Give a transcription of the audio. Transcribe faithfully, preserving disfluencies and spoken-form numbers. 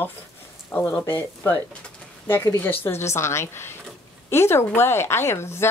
Off a little bit, but that could be just the design. Either way, I am very